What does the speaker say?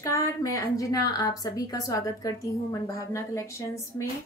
नमस्कार, मैं अंजना आप सभी का स्वागत करती हूँ मनभावना कलेक्शंस में।